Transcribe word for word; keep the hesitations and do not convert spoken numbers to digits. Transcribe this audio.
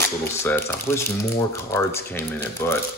Little sets. I wish more cards came in it, but